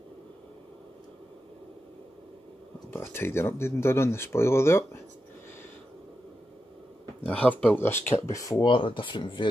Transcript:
A bit of tidying up needing done on the spoiler there. Now, I have built this kit before, a different